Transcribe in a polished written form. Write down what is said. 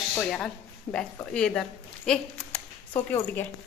को यार, बैक को, ये इधर, ए सो के उठ गया।